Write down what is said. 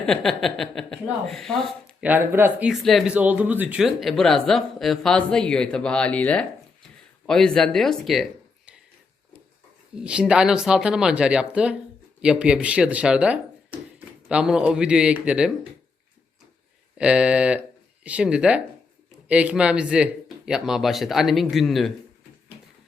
Kilo aldık bak. Yani biraz X'le biz olduğumuz için biraz da fazla yiyor tabi haliyle. O yüzden diyoruz ki şimdi annem saltanı mancar yaptı. Yapıyor bir şey dışarıda. Ben bunu o videoya eklerim. Şimdi de ekmeğimizi yapmaya başladı. Annemin günlüğü.